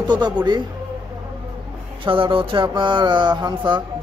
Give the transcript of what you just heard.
তোতাপুরি, সাদাটা হচ্ছে আপনার হানসা।